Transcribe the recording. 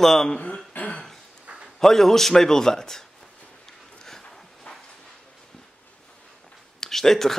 היה הוא שמו בלבד. שטייט דאך.